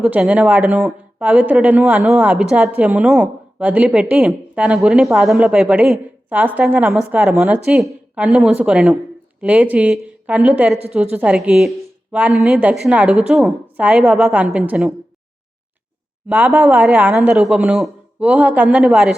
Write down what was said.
చెందినవాడును పవిత్రుడను అను అభిజాత్యమును వదిలిపెట్టి తన గురుని పాదములపై పడి సాష్టాంగ నమస్కారమునర్చి కండ్లు మూసుకొనెను. లేచి కండ్లు తెరచి చూచుసరికి వానిని దక్షిణ అడుగుచూ సాయిబాబా కనిపించెను. బాబా వారి ఆనంద రూపమును, ఊహకందని వారి.